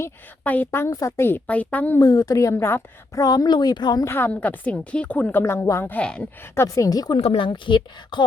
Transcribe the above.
ไปตั้งสติไปตั้งมือเตรียมรับ พร้อมลุยพร้อมทำกับสิ่งที่คุณกำลังวางแผน กับสิ่งที่คุณกำลังคิดขอ